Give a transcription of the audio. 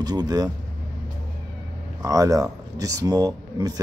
موجودة على جسمه مثل.